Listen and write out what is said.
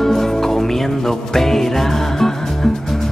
Comiendo pera.